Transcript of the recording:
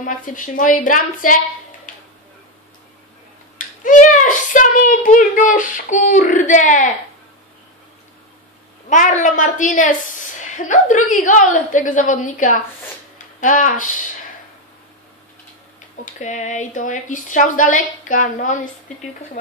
Akcję przy mojej bramce. Nie, samobój, no kurde! Marlo Martinez. No drugi gol tego zawodnika. Aż. Okej, to jakiś strzał z daleka. No niestety piłka chyba.